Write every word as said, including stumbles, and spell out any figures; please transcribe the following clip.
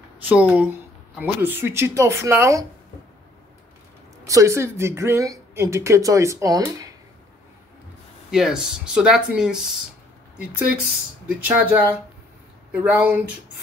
So I'm going to switch it off now. So you see the green indicator is on. Yes, so that means it takes the charger around.